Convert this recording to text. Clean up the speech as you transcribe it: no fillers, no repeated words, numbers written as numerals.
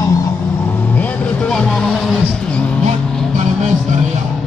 Henri Tuomaala Lehti, voittainen mestari ja